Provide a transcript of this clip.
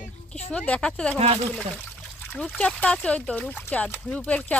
কি সুন্দর দেখাচ্ছে দেখো মাছগুলোকে। রূপচাঁদটা আছে ওই তো, রূপচাঁদ, রূপের চাঁদ।